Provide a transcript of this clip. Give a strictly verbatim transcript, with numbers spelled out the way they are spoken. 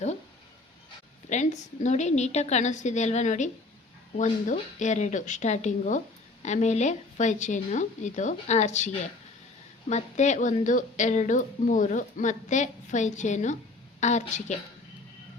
Friends ನೋಡಿ, ನೀಟಾಗಿ ಕಾಣಿಸ್ತಿದೆ ಅಲ್ವಾ? ನೋಡಿ, ಒಂದು ಎರಡು ಸ್ಟಾರ್ಟಿಂಗು, ಆಮೇಲೆ ಫೈ ಚೈನು ಇದು ಆರ್ಚಿಗೆ, ಮತ್ತು ಒಂದು ಎರಡು ಮೂರು, ಮತ್ತು ಫೈ ಚೈನು ಆರ್ಚಿಗೆ.